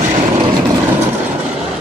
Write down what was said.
(no speech)